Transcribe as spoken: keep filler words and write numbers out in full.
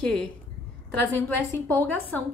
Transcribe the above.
Quê? Trazendo essa empolgação.